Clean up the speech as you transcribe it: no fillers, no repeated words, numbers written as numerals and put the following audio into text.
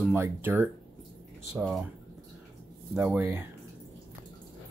Some like dirt, so that way.